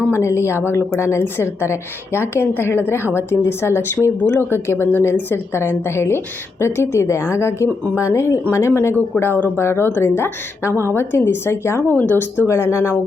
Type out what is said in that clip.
ಮನೆಯಲ್ಲಿ ಯಾವಾಗಲೂ ಕೂಡ ನೆಲೆಸಿರ್ತಾರೆ. ಯಾಕೆ ಅಂತ ಹೇಳಿದ್ರೆ ಅವತ್ತಿನ ದಿವಸ ಲಕ್ಷ್ಮೀ ಭೂಲೋಕಕ್ಕೆ ಬಂದು ನೆಲೆಸಿರ್ತಾರೆ ಅಂತ ಹೇಳಿ ಪ್ರತೀತಿ ಇದೆ. ಹಾಗಾಗಿ ಮನೆ ಮನೆ ಮನೆಗೂ ಕೂಡ ಅವರು ಬರೋದ್ರಿಂದ ನಾವು ಅವತ್ತಿನ ದಿವಸ ಯಾವ ಒಂದು ವಸ್ತುಗಳನ್ನು ನಾವು.